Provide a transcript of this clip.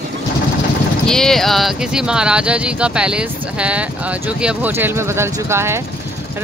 ये किसी महाराजा जी का पैलेस है जो कि अब होटल में बदल चुका है।